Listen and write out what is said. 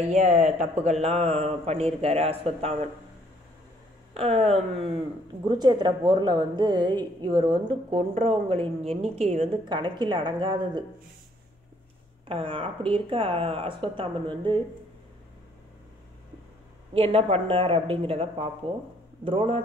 நிறைய தப்புகள்லாம் பண்ணியிருக்காரு அஸ்வத்தாமன். குருச்சேத்திர போரில் வந்து இவர் வந்து கொன்றவங்களின் எண்ணிக்கை வந்து கணக்கில் அடங்காதது. அப்படி இருக்க அஸ்வத்தாமன் வந்து என்ன பண்ணார் அப்படிங்கிறத பார்ப்போம்.